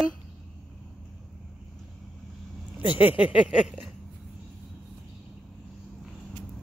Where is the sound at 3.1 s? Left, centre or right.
Centre.